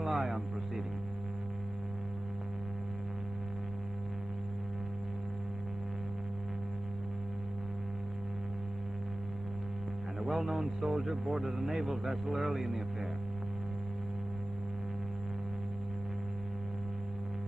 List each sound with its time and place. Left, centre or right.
0.0 s hum: centre
10.2 s a man's voice: centre